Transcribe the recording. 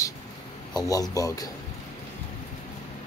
A love bug.